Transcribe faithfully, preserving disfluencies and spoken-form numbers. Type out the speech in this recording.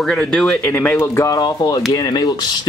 We're going to do it, and it may look god-awful. Again, it may look stupid.